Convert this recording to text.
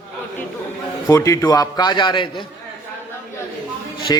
42। आप कहाँ जा रहे थे? शेख।